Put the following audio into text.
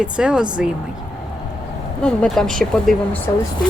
Це озимий. Ну, ми там ще подивимося листочки.